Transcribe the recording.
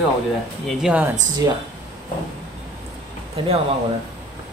我觉得眼睛好像很刺激啊，太亮了吗？我的。